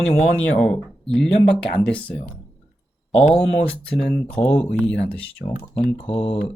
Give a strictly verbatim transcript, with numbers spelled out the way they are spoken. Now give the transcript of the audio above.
Only one year old. 일 년밖에 안 됐어요. Almost는 거의라는 뜻이죠. 그건.